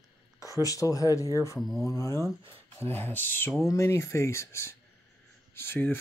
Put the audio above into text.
Crystal head here from Long Island, and it has so many faces. See the